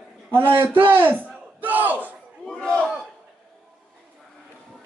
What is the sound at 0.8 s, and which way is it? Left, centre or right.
Battle cry, right.